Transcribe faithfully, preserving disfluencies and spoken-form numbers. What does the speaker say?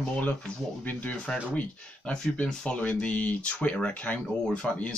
All up of what we've been doing throughout the week. Now, if you've been following the Twitter account or in fact the